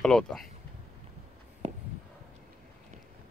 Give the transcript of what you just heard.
Pelota.